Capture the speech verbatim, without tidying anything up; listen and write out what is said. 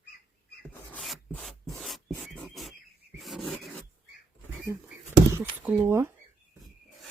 Пишу скло.